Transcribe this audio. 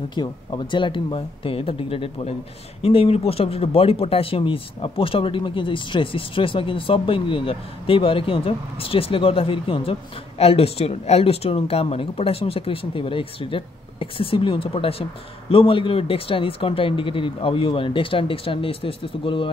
के हो? अब जेलाटिन भयो, त्यही है त, degraded polythene. In the immediate post operative body potassium is, अब पोस्ट अपरेटिभमा के हुन्छ? स्ट्रेसमा के हुन्छ? सबै इन्क्रिज हुन्छ। त्यही भएर के हुन्छ? स्ट्रेसले गर्दाखेरि के हुन्छ? एल्डोस्टेरोन काम भनेको पोटासियम सेक्रेसन, त्यही भएर एक्सक्रिटेड एक्सेसिभली हुन्छ potassium. Low molecular dextran is contraindicated. अब यो भने डेक्स्ट्रानले यस्तो यस्तो यस्तो गोलो गोलो।